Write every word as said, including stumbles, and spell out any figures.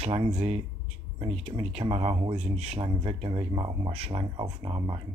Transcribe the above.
Schlangen sehe, wenn ich mir die Kamera hole, sind die Schlangen weg, dann werde ich mal auch mal Schlangenaufnahmen machen.